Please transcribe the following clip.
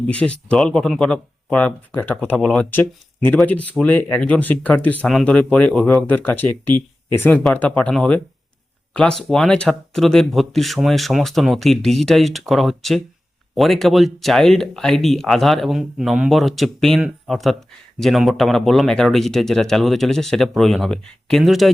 বিশেষ দল গঠন করার একটা কথা বলা হচ্ছে। নির্বাচিত স্কুলে একজন শিক্ষার্থীর স্থানান্তরের পরে অভিভাবকদের কাছে একটি SMS বার্তা পাঠানো হবে। ক্লাস ওয়ানে ছাত্রদের ভর্তির সময় সমস্ত নথি ডিজিটাইজড করা হচ্ছে। পরে কেবল চাইল্ড আইডি, আধার এবং নম্বর হচ্ছে পেন, অর্থাৎ যে নম্বরটা আমরা বললাম 11 ডিজিটের যেটা চালু হতে চলেছে, সেটা প্রয়োজন হবে। কেন্দ্র চাই।